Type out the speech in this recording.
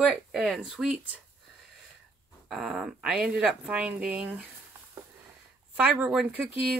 Quick and sweet. I ended up finding Fiber One cookies.